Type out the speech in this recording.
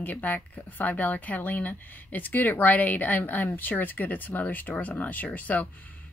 Get back $5 Catalina. It's good at Rite Aid. I'm sure it's good at some other stores. I'm not sure. So.